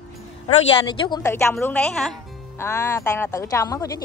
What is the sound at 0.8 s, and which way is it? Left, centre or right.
Speech, centre.